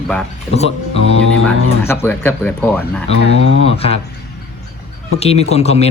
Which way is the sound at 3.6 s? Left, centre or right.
Centre.